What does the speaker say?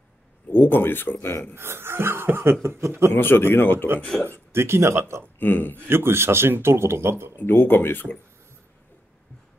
狼ですからね。話はできなかったかもしれない。できなかったの？うん。よく写真撮ることになったの？で、狼ですから。